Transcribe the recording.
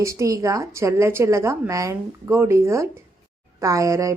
టేస్టీగా చల్ల చల్లగా మ్యాంగో డిజర్ట్ తయారై.